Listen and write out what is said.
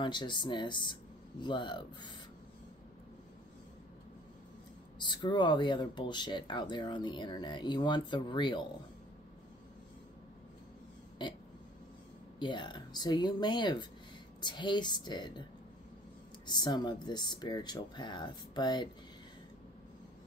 Consciousness love. Screw all the other bullshit out there on the internet. You want the real. Yeah. So you may have tasted some of this spiritual path, but